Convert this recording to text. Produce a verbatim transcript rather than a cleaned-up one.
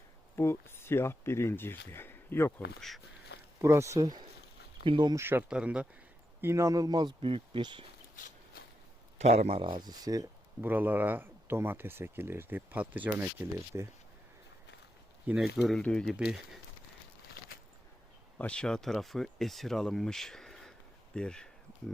Bu siyah bir incirdi. Yok olmuş. Burası Gündoğmuş şartlarında inanılmaz büyük bir tarım arazisi. Buralara domates ekilirdi, patlıcan ekilirdi. Yine görüldüğü gibi aşağı tarafı esir alınmış bir.